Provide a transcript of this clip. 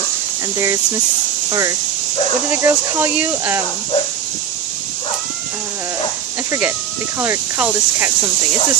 And there's Miss, or what do the girls call you? I forget. They call this cat something. It's a